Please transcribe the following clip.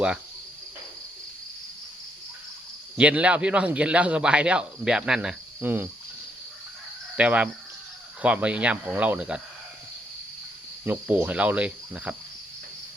เย็นแล้วพี่น้องเย็นแล้วสบายแล้วแบบนั้นนะ แต่ว่า ความพยายามของเราเนี่ยก็ ยกโป้ให้เราเลยนะครับ